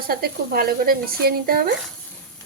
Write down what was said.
সাথে খুব ভালো করে মিশিয়ে নিতে হবে।